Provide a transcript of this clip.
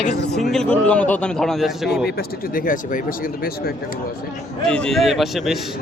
Single গরুর আমরা দরদামে ধারণা দেওয়ার চেষ্টা করবো। এই পাশটা একটু দেখে আসি ভাই, এই পাশে কিন্তু বেশ কয়েকটা গরু আছে। জি জি জি, এ পাশে বেশ।